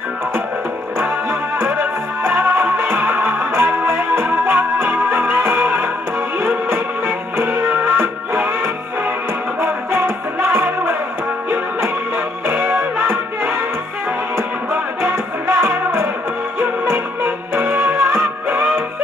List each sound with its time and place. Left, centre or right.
1.6 s music: right
9.6 s music: right
12.4 s music: right
14.7 s music: right